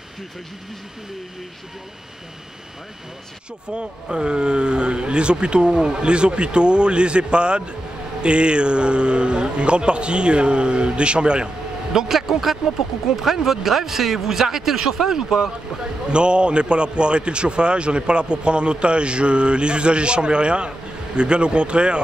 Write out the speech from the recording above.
Tu fais juste visiter les chaudières là. Ouais. Chauffons les hôpitaux, les EHPAD et une grande partie des Chambériens. Donc là, concrètement, pour qu'on comprenne, votre grève, c'est vous arrêtez le chauffage ou pas? Non, on n'est pas là pour arrêter le chauffage, on n'est pas là pour prendre en otage les usagers chambériens, mais bien au contraire.